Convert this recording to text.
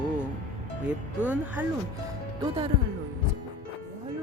예쁜 할로윈, 또 다른 할로윈이죠.